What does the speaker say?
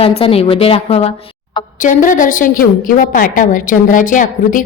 नैवेद्य दाखवावा. चंद्रदर्शन घेऊन किंवा पाटावर चंद्राची आकृती.